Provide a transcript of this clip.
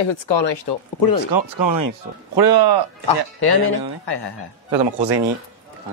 財布使わない人。これ何？使わないんですよ。これはあ、ヘアメね。はいはいはい。ただまあ小銭。